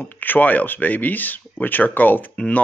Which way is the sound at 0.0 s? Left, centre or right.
Left.